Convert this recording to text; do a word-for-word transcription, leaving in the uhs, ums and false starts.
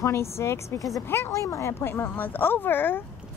twenty-six because apparently my appointment was over.